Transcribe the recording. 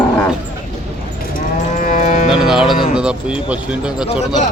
ഇന്നാണ് നാടൻ ചന്ത. അപ്പോൾ ഈ പശുവിന്റെ കച്ചവടം.